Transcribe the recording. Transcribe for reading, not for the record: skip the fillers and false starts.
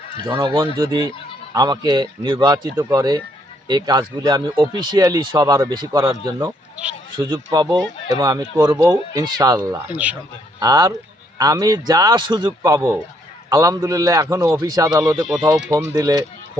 জনগণ যদি আমাকে নির্বাচিত করে, এই কাজগুলি আমি অফিসিয়ালি সব আরও বেশি করার জন্য সুযোগ পাবো এবং আমি করবও ইনশাআল্লাহ। আর আমি যা সুযোগ পাবো, আলহামদুলিল্লাহ, এখনও অফিস আদালতে কোথাও ফোন দিলে।